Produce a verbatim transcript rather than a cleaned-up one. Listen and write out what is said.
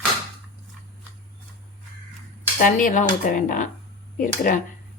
தண்ணியெல்லாம் ஊற்ற வேண்டாம். இருக்கிற.